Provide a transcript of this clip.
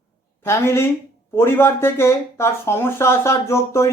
Family, পরিবার থেকে তার সমস্যা আসার যোগ তৈরি।